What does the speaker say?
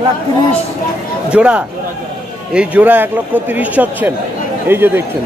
জোড়া, এই জোড়া 1,30,000 চাচ্ছেন। এই যে দেখছেন।